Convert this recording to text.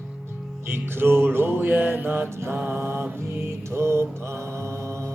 I króluje nad nami to Pan.